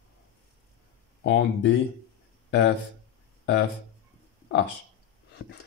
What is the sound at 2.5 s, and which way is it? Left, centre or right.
Speech, left.